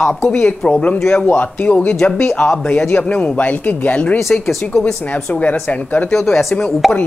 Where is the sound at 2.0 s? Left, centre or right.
Centre.